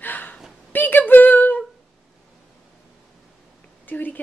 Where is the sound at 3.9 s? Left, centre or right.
Left.